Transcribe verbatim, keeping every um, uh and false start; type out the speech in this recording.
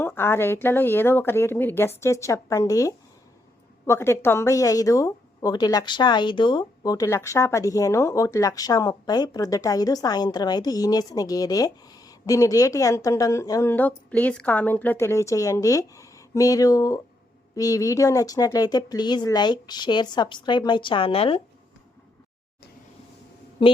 ఆ రేట్లలో ఏదో ఒక రేటు మీరు గెస్ చేసి చెప్పండి. ఒకటి తొంభై ఐదు, ఒకటి లక్ష ఐదు, ఒకటి లక్ష పదిహేను, ఒకటి లక్ష ముప్పై. ప్రొద్దుట ఐదు, సాయంత్రం ఐదు ఈనేసిన గేదె. దీని రేటు ఎంత ఉందో ప్లీజ్ కామెంట్లో తెలియచేయండి. మీరు ఈ వీడియో నచ్చినట్లయితే please like, share, subscribe my channel.